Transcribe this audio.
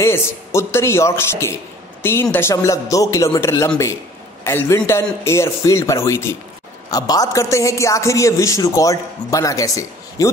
Race उत्तरी Yorkshire के 3.2 kilometre लंबे एल्विंटन एयरफील्ड पर हुई थी। अब बात करते हैं कि आखिर ये विश्व रिकॉर्ड बना कैसे। यूं।